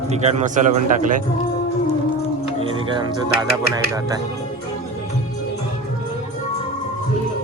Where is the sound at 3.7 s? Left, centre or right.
Centre.